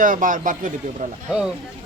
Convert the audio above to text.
बातमी होती पेपराला. हो.